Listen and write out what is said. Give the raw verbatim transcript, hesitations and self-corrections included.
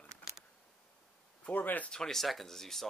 Four minutes and twenty seconds, as you saw.